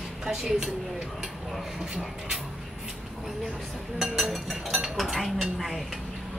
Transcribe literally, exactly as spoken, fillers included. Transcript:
Cashews and nerd. កូនឯងមិនណែ។